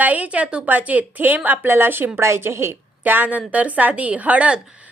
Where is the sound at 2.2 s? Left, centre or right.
Right.